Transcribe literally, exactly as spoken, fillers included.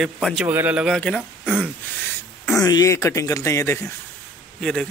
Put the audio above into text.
पंच वगैरह लगा के ना ये कटिंग करते हैं। ये देखें, ये देखें।